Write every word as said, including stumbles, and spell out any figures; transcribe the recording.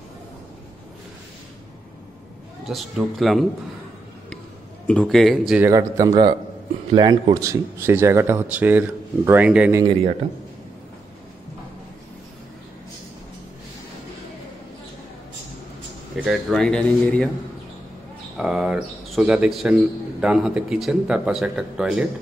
Just ঢুকলাম, ঢুকে যে জায়গাটাতে আমরা ল্যান্ড করছি সেই জায়গাটা হচ্ছে এর ড্রয়িং ডাইনিং এরিয়াটা। এটা drawing dining area. আর সোজা দেখছেন ডান হাতে কিচেন, তার পাশে একটা টয়লেট।